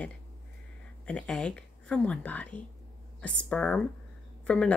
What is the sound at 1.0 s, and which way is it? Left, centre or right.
A woman's voice, centre.